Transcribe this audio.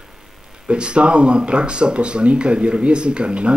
Već stalna praksa poslanika i vjerovjesnika.